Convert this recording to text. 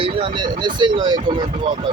Я не сильно рекомендував так.